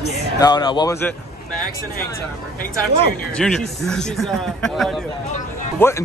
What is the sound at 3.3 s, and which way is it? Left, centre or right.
A man's voice, centre.